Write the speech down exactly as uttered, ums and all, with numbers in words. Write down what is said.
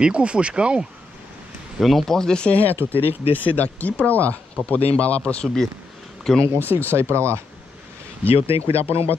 E com o Fuscão, eu não posso descer reto, eu teria que descer daqui pra lá, pra poder embalar pra subir. Porque eu não consigo sair pra lá. E eu tenho que cuidar pra não bater.